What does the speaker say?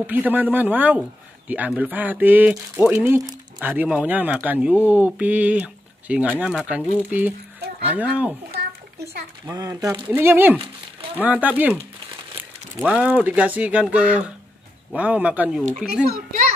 Yupi teman-teman. Wow, diambil Fatih. Oh, ini harimaunya makan Yupi. Singanya makan Yupi. Ayo. Aku bisa. Mantap. Ini Yim, Yim. Mantap Yim. Wow, dikasihkan ke, wow, makan Yupi ini.